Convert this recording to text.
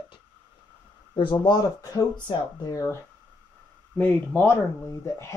There's a lot of coats out there made modernly that